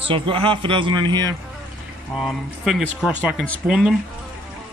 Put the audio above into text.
So I've got half a dozen in here. Fingers crossed I can spawn them.